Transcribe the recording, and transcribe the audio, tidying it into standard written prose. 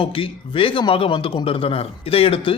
நோக்கி வேகமாக வந்து கொண்டிருந்தனர். இதையடுத்து